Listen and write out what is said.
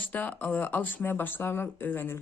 Da alışmaya başlarlar, öyrənirlər.